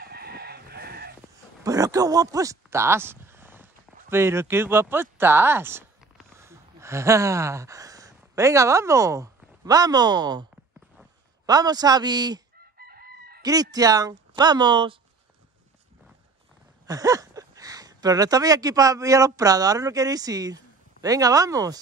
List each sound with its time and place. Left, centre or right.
0.0 s chicken: right
1.6 s a man's voice: centre
12.7 s chicken: right
13.4 s speech: centre
16.8 s speech: centre